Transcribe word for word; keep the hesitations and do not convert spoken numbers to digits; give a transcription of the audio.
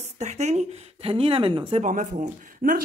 التحتاني تهنينا منه، c'est bon، مفهوم. نرجع.